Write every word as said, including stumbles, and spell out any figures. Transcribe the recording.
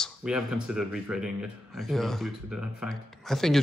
We have considered regrading it, actually, Yeah. due to that fact. I think it.